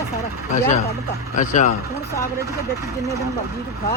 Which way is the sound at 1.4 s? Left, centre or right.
Centre.